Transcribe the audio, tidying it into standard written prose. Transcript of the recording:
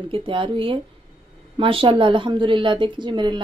के तैयार हुई है माशाअल्लाह अल्हम्दुलिल्लाह। देखिए मेरे।